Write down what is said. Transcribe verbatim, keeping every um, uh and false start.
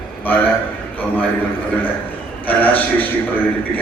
ബാല കൗമാരികൾ തങ്ങളുടെ കലാശേഷി പ്രകടിപ്പിക്കാൻ.